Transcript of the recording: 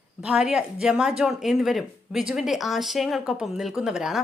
ഭാര്യ ജമ ജോൺ എന്നിവരും ബിജുവിന്റെ ആശയങ്ങൾക്കൊപ്പം നിൽക്കുന്നവരാണ്.